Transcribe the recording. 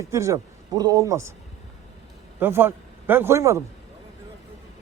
Siktireceğim. Burada olmaz. Ben koymadım.